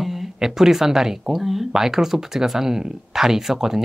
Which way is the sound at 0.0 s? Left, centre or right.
Centre.